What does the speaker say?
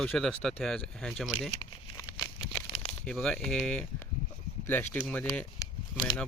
औषध असतात ह्यांच्यामध्ये. हे बघा, हे प्लॅस्टिकमध्ये मैना.